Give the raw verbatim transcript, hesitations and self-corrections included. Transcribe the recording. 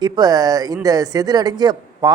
இப்போ இந்த செதிலடைஞ்ச.